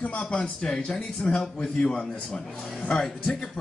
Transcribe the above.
Come up on stage. I need some help with you on this one. All right, the ticket.